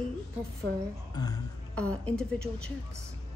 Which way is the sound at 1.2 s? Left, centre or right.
Centre.